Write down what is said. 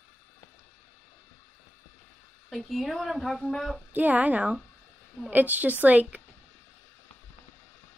Like, you know what I'm talking about? Yeah, I know. It's just like.